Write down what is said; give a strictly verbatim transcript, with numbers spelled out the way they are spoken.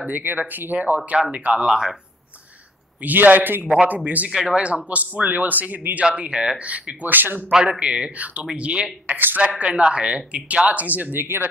दे के रखी है और क्या निकालना है। ये I think बहुत ही बेसिक एडवाइस हमको स्कूल लेवल से ही दी जाती है कि क्वेश्चन पढ़ के तुम्हें ये एक्सट्रैक्ट करना है कि क्या चीजें दे के।